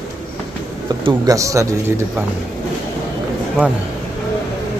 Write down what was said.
Petugas tadi di depan. Mana?